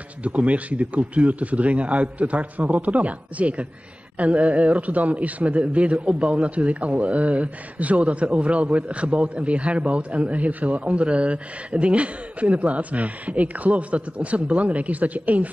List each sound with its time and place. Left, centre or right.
0.2 s speech: right